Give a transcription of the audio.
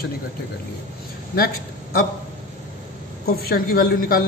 इकट्ठे कर लिए। नेक्स्ट अब कोएफिशिएंट की वैल्यू निकालने।